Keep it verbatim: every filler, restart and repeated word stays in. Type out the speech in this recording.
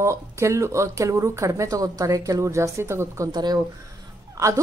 ಕೆಲವು ಕೆಲವರು ಕಡಿಮೆ ತಗೋತಾರೆ, ಕೆಲವರು ಜಾಸ್ತಿ ತೆಗೆದುಕೊಂತಾರೆ. ಅದು.